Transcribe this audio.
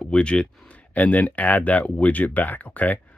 widget and then add that widget back, okay?